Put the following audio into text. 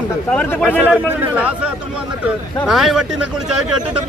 സമരത്തിൽ കൂടെ എല്ലാവരും ക്ലാസ് കത്തുമ്പോ വന്നിട്ട് നായ വട്ടി എന്നൊക്കെ വിളിച്ചാൽ കേട്ടിട്ട്.